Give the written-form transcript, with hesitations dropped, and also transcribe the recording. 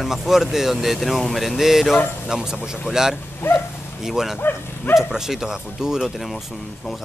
Almafuerte, donde tenemos un merendero, damos apoyo escolar y bueno, muchos proyectos a futuro. Vamos a